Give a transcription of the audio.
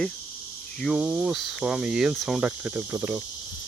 ಅಯ್ಯೋ ಸ್ವಾಮಿ, ಏನು ಸೌಂಡ್ ಆಗ್ತೈತೆ ಬ್ರದರು.